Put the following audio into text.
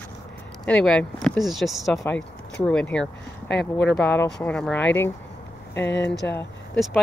Anyway, this is just stuff I threw in here. I have a water bottle for when I'm riding, and this bike.